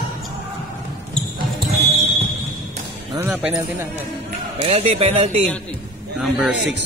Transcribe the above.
Ano na, penalty na. Penalty, penalty. Number 6.